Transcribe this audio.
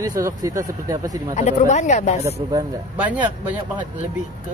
Ini sosok Sita seperti apa sih di mata Ada perubahan nggak, Bas? Ada perubahan nggak? Banyak, banyak banget. Lebih ke